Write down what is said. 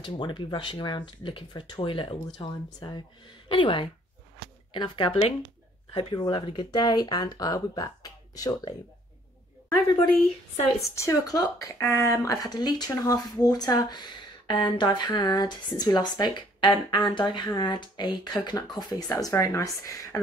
I didn't want to be rushing around looking for a toilet all the time. So anyway, enough gabbling. Hope you're all having a good day, and I'll be back shortly. Hi everybody, so it's 2 o'clock. I've had a litre and a half of water, and I've had, since we last spoke, and I've had a coconut coffee, so that was very nice. And